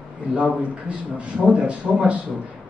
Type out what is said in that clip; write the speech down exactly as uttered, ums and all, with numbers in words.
In love with Krishna, so that, so much so,